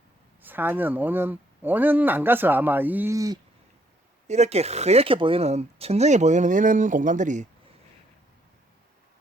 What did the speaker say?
4년, 5년, 5년 안 가서 아마 이렇게 허옇게 보이는, 천정에 보이는 이런 공간들이.